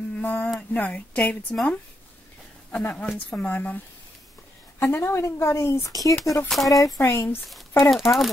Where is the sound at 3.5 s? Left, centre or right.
Left.